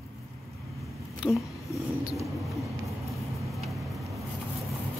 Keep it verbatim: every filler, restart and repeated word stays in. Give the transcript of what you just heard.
Oh.